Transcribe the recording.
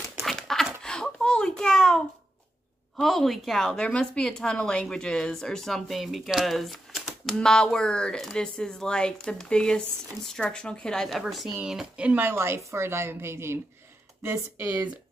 Holy cow. Holy cow. There must be a ton of languages or something because my word, this is like the biggest instructional kit I've ever seen in my life for a diamond painting. This is